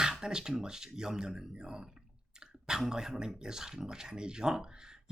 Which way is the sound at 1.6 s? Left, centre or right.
Centre.